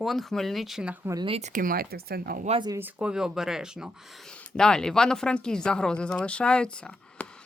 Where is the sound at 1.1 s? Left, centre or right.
Right.